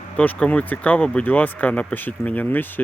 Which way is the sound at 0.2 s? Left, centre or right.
Centre.